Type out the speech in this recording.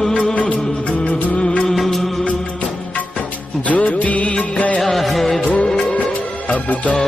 जो बीत गया है वो अब।